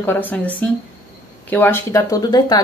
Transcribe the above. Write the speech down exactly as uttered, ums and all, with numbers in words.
Corações assim, que eu acho que dá todo o detalhe.